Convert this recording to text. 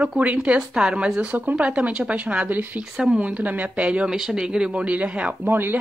Procurem testar, mas eu sou completamente apaixonada, ele fixa muito na minha pele, o Ameixa Negra e o Baunilha Real. O Baunilha